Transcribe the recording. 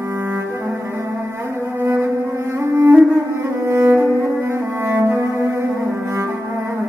(no speech)